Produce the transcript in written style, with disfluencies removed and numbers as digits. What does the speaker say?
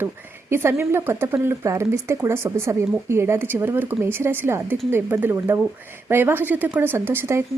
ఈ సమయంలో కొత్త పనులు ప్రారంభిస్తే కూడా శుభ సమయము. ఈ ఏడాది చివరి వరకు మేషరాశిలో ఆర్థికంగా ఇబ్బందులు ఉండవు. వైవాహిక జీవితం కూడా సంతోషదాయకంగా.